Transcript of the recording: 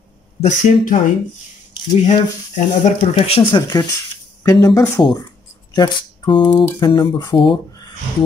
The same time we have another protection circuit, pin number 4. Let's go pin number 4.